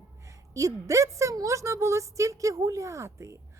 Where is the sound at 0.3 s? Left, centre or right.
Right.